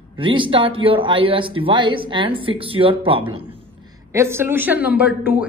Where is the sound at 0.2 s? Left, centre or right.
Centre.